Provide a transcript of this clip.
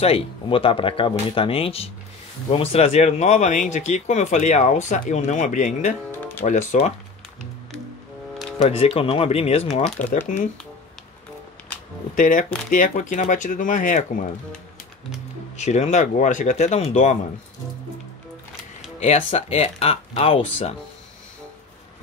Aí, vamos botar pra cá bonitamente. Vamos trazer novamente aqui, como eu falei, a alça eu não abri ainda. Olha só. Pra dizer que eu não abri mesmo, ó. Tá até com o tereco-teco aqui na batida do marreco, mano. Tirando agora, chega até a dar um dó, mano. Essa é a alça.